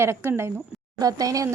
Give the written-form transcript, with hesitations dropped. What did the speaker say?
തിരക്കുണ്ടായിരുന്നു. ഖുറത്തൈനെ.